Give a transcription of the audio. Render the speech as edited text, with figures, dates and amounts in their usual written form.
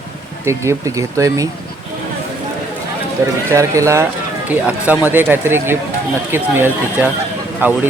ते गिफ्ट घेतोय मी. तर विचार केला की अक्सामध्ये काहीतरी गिफ्ट नक्कीच मिळेल तिच्या आवडी.